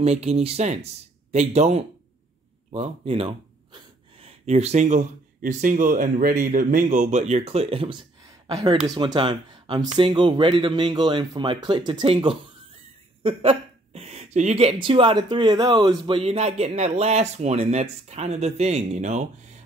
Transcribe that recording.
Make any sense. They don't, well, you know, you're single and ready to mingle, but your clit, I heard this one time, I'm single, ready to mingle, and for my clit to tingle. So you're getting 2 out of 3 of those, but you're not getting that last one, and that's kind of the thing, you know.